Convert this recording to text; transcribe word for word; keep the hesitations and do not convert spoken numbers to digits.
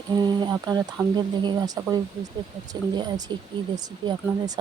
আপনারা থাম্বনেল দেখে আশা করি বুঝতে পারছেন যে আজকে কী রেসিপি আপনাদের।